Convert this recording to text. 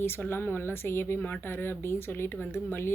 சொல்லாமல் எல்லாம் செய்யவே மாட்டார் அப்படின்னு சொல்லிட்டு வந்து மல்லி.